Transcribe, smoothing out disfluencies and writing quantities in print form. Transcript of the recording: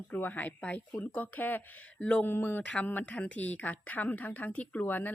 กลัวหายไป คุณก็แค่ลงมือทำมันทันทีค่ะทำทั้งที่กลัวนั่น